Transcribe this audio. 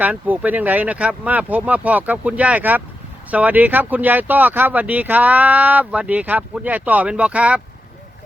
การปลูกเป็นยังไงนะครับ มาพบมาพอกับคุณยายครับ สวัสดีครับ คุณยายต้อครับสวัสดีครับสวัสดีครับ คุณยายต้อเป็นบ่ครับ